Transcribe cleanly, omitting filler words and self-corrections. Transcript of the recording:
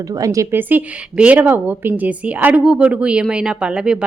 అని చెప్పేసి బీరవా ఓపెన్ చేసి అడుగు బొడుగు ఏమైనా పల్లవి.